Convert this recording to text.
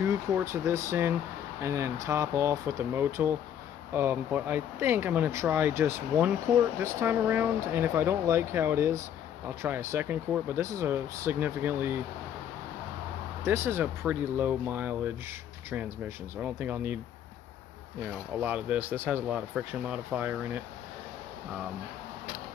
2 quarts of this in and then top off with the Motul. But I think I'm going to try just 1 quart this time around, and if I don't like how it is, I'll try a second quart. But this is a pretty low mileage transmission, so I don't think I'll need, you know, a lot of this. This has a lot of friction modifier in it.